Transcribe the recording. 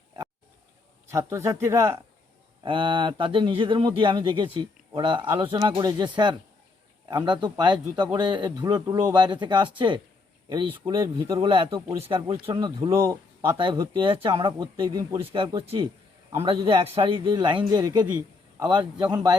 ছাত্রছাত্রীরা তাদের নিজেদের মধ্যেই আমি দেখেছি ওরা আলোচনা করে যে স্যার, আমরা তো পায়ের জুতা পরে ধুলো টুলো বাইরে থেকে আসছে, এবার স্কুলের ভিতরগুলো এত পরিষ্কার পরিচ্ছন্ন, ধুলো পাতায় ভর্তি হয়ে যাচ্ছে, আমরা প্রত্যেক দিন পরিষ্কার করছি, আমরা যদি এক সারি দিয়ে লাইন দিয়ে রেখে দিই, আবার যখন বাইরে।